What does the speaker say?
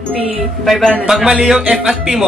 P, 500. Pag mali yung F at P mo,